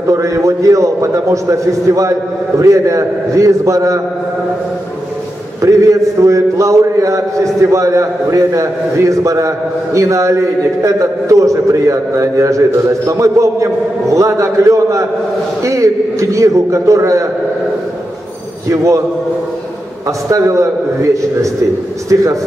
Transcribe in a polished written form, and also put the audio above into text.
Который его делал, потому что фестиваль «Время Визбора» приветствует лауреат фестиваля «Время Визбора» Нина Олейник. Это тоже приятная неожиданность. Но мы помним Влада Клена и книгу, которая его оставила в вечности.